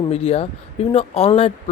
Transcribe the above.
Media, বিভিন্ন online.